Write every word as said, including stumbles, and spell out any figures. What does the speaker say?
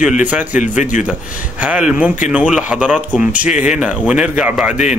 اللي فات للفيديو ده. هل ممكن نقول لحضراتكم شيء هنا ونرجع بعدين؟